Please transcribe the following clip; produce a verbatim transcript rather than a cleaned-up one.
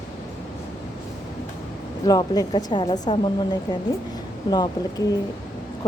లోపల ఇంకా చాలా సామాన్లు ఉన్నాయి కానీ లోపలికి.